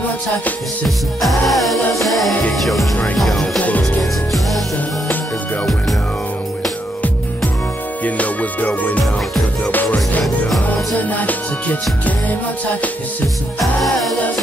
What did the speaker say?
On tight, it's just some I Get your drink on, fool. It's going on. You know what's going on to the break of dawn. Tonight, so get your game on tight. It's just some I.